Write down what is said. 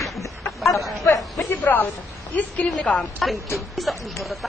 Ми зібралися із керівниками ринків міста Ужгорода.